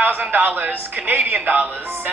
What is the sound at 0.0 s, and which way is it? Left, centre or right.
Speech, right.